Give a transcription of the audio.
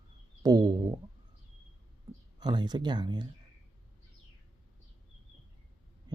ปู่ อะไรสักอย่างเนี่ย